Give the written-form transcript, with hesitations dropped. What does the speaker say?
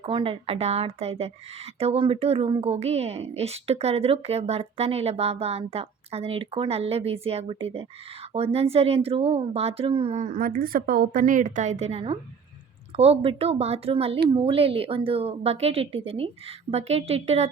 ಹಿಡ್ಕೊಂಡು ಅಡ್ಡಾಡ್ತಾಯಿದೆ. ತೊಗೊಂಬಿಟ್ಟು ರೂಮ್ಗೆ ಹೋಗಿ ಎಷ್ಟು ಕರೆದ್ರೂ ಬರ್ತಾನೆ ಇಲ್ಲ ಬಾ ಬಾ ಅಂತ. ಅದನ್ನು ಹಿಡ್ಕೊಂಡು ಅಲ್ಲೇ ಬ್ಯುಸಿ ಆಗಿಬಿಟ್ಟಿದ್ದೆ. ಒಂದೊಂದು ಸರಿ ಅಂತೂ ಬಾತ್ರೂಮ್ ಮೊದಲು ಸ್ವಲ್ಪ ಓಪನ್ನೇ ಇಡ್ತಾಯಿದ್ದೆ ನಾನು. ಹೋಗಿಬಿಟ್ಟು ಬಾತ್ರೂಮಲ್ಲಿ ಮೂಲೇಲಿ ಒಂದು ಬಕೆಟ್ ಇಟ್ಟಿದ್ದೀನಿ. ಬಕೆಟ್ ಇಟ್ಟಿರೋ.